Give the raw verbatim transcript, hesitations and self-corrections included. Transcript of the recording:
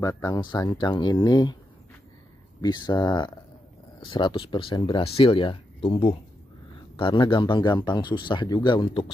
Batang sancang ini bisa seratus persen berhasil ya tumbuh, karena gampang-gampang susah juga untuk.